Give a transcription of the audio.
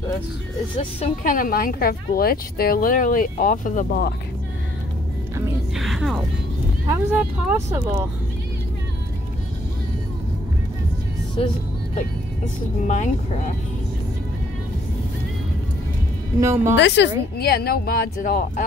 This. Is this some kind of Minecraft glitch? They're literally off of the block. I mean, how? How is that possible? This is Minecraft. No mods. This is, right? Yeah, no mods at all.